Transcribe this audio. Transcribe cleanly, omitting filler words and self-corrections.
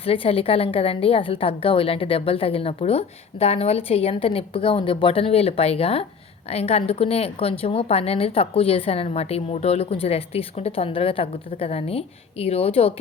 అసలే చలికాలం కదండి, అసలు తగ్గవు ఇలాంటి దెబ్బలు తగిలినప్పుడు. దానివల్ల చెయ్యంత నొప్పిగా ఉంది, బొటన వేలు పైగా. ఇంకా అందుకనే కొంచెము పని అనేది తక్కువ చేశాను అనమాట. ఈ 3 రోజులు కొంచెం రెస్ట్ తీసుకుంటే తొందరగా తగ్గుతుంది కదా అని. ఈరోజు ఓకే.